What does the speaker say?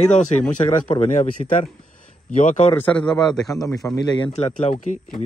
Bienvenidos y muchas gracias por venir a visitar. Yo acabo de regresar, estaba dejando a mi familia allá en Tlatlauqui y